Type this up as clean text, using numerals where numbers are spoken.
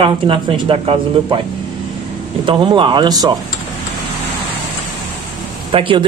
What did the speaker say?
Carro aqui na frente da casa do meu pai. Então vamos lá, olha só. Tá aqui, eu